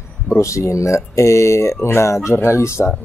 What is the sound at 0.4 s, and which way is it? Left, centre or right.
Speech, left.